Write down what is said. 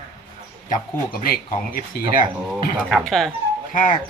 จับคู่กับเลขของ FC ได้ โอ้ครับ ครับ ค่ะ ถ้า